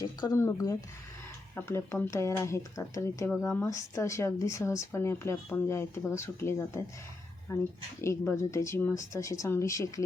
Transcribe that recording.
Check करून बघूयात आपले अप्पम तयार आहेत का. तर इथे बघा, मस्त असे अगदी सहजपणे आपले अप्पम जे आहेत ते बघा सुटले जात आहेत आणि एक बाजू त्याची मस्त अशी चांगली शेकली.